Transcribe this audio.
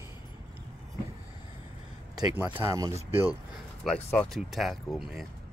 Take my time on this build, like Sawtooth Tackle, man.